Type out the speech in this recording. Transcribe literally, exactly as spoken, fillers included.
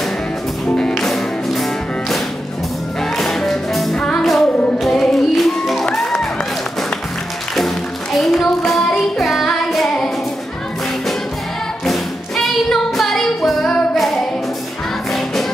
I know a place. Ain't nobody crying. I'll take you there. Ain't nobody worried. I'll take you.